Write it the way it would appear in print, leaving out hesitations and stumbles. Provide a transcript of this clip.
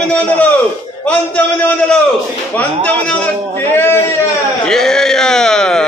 1900, 1900, 1900.